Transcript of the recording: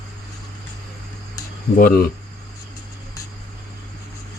บน